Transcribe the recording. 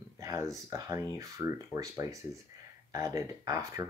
Has a honey, fruit, or spices added after.